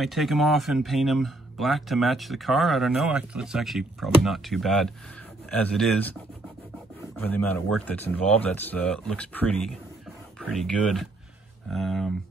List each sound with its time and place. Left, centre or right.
0.0 s speech: centre
7.2 s speech: centre